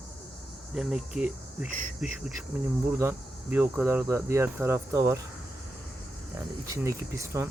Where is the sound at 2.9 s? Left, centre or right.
Centre.